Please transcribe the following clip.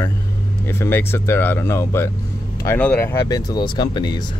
If it makes it there, I don't know, but I know that I have been to those companies.